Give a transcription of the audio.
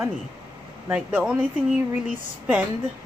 Money. Like, the only thing you really spend